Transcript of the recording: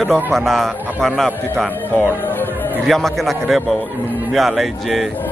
Do kwana apana Peter and Paul iriamakina kede bo inumunumia alaije.